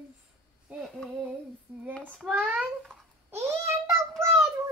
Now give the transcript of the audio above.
It is this one and the red.